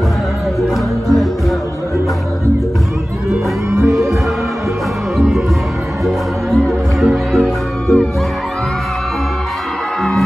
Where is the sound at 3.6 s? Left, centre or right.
Right.